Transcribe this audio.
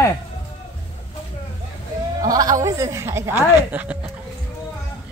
Ủa, ông ấy. Đấy.